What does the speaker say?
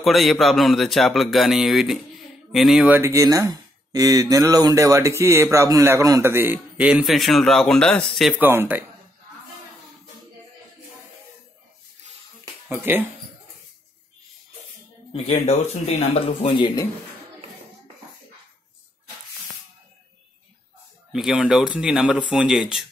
కూడా ఏ ప్రాబ్లం ఉండదు. చేపలకు కానీ వీటి ఎనీ వాటికైనా ఈ నీళ్ళలో ఉండే వాటికి ఏ ప్రాబ్లం లేకుండా ఉంటుంది. ఏ ఇన్ఫెక్షన్ రాకుండా సేఫ్గా ఉంటాయి. ఓకే, మీకేం డౌట్స్ ఉంటే ఈ నెంబర్కి ఫోన్ చేయండి. మీకు ఏమైనా డౌట్స్ ఉంటే ఈ నెంబర్కి ఫోన్ చేయొచ్చు.